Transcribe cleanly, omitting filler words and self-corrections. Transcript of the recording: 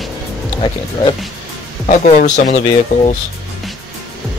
I can't drive. I'll go over some of the vehicles.